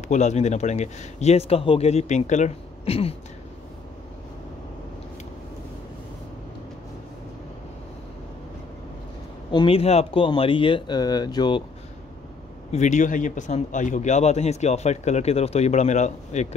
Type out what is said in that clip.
आपको लाजमी देना पड़ेंगे। ये इसका हो गया जी पिंक कलर। उम्मीद है आपको हमारी ये जो वीडियो है ये पसंद आई होगी। अब आते हैं इसके off white colour की तरफ। तो ये बड़ा मेरा एक